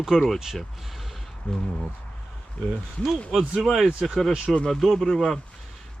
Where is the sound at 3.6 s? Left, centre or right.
Centre.